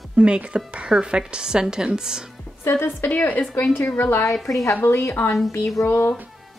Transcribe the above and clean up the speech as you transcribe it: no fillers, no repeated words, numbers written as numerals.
Make the perfect sentence. So this video is going to rely pretty heavily on B-roll.